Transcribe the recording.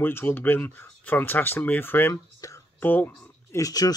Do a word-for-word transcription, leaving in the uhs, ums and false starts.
Which would have been a fantastic move for him. But it's just.